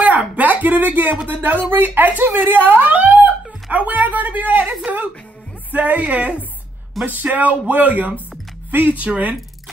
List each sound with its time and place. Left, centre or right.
0.0 s a sound: right
1.2 s speech: right
5.7 s speech: right
7.0 s speech: centre
7.3 s speech: right